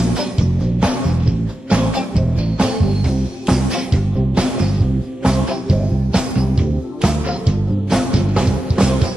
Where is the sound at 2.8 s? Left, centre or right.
Centre.